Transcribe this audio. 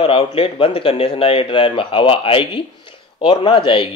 और आउटलेट बंद करने से ना ये ड्रायर में हवा आएगी और ना जाएगी।